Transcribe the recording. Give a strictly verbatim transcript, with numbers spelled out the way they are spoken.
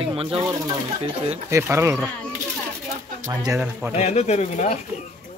மஞ்சாவா இருக்கும் உனக்கு ஃபேஸு. ஏய் பரவாயில்ல விட்றா, மஞ்சா தானே போட்டோம். எந்த தெருவுக்குண்ணா?